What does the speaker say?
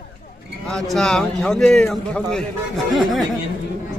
Acha, hung kihong e, hung kihong e.